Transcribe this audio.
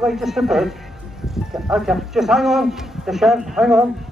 Wait just a bit. Okay, just hang on, the chef, hang on.